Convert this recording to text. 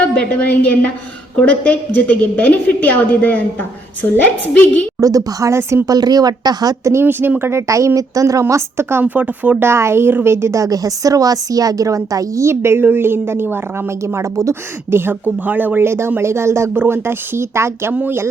ಬೆಳವಣಿಗೆಯನ್ನು ಕೊಡುತ್ತೆ, ಜೊತೆಗೆ ಬೆನಿಫಿಟ್ ಯಾವುದಿದೆ ಅಂತ. So let's begin. ಮಾಡೋದು ಬಹಳ ಸಿಂಪಲ್ ರೀ. ಒಟ್ಟು 10 ನಿಮಿಷ ನಿಮ್ಮ ಕಡೆ ಟೈಮ್ ಇತ್ತಂದ್ರೆ ಮಸ್ತ್ ಕಂಫರ್ಟ್ ಫುಡ್, ಆಯುರ್ವೇದದಾಗ ಹೆಸರುವಾಸಿಯಾಗಿರುವಂಥ ಈ ಬೆಳ್ಳುಳ್ಳಿಯಿಂದ ನೀವು ಆರಾಮಾಗಿ ಮಾಡ್ಬೋದು. ದೇಹಕ್ಕೂ ಭಾಳ ಒಳ್ಳೇದು. ಮಳೆಗಾಲದಾಗ ಬರುವಂಥ ಶೀತ, ಕೆಮ್ಮು ಎಲ್ಲ.